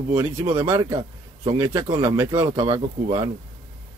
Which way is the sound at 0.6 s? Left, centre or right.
Centre.